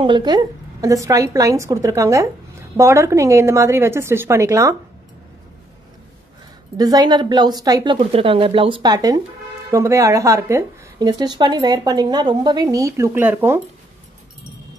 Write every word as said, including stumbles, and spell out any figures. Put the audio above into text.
உங்களுக்கு அந்த stripe lines கொடுத்துருக்காங்க. பார்டருக்கு நீங்கள் இந்த மாதிரி வச்சு ஸ்டிச் பண்ணிக்கலாம். டிசைனர் பிளவுஸ் டைப்பில் கொடுத்துருக்காங்க. பிளவுஸ் பேட்டர்ன் ரொம்பவே அழகாக இருக்குது. நீங்கள் ஸ்டிச் பண்ணி வேர் பண்ணிங்கன்னா ரொம்பவே நீட் லுக்கில் இருக்கும்.